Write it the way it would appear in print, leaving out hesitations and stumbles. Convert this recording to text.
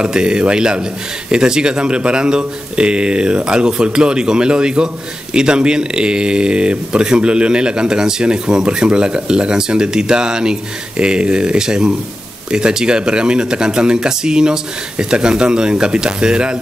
Parte bailable. Estas chicas están preparando algo folclórico, melódico, y también, por ejemplo, Leonela canta canciones como, por ejemplo, la canción de Titanic. Esta chica de Pergamino está cantando en casinos, está cantando en Capital Federal.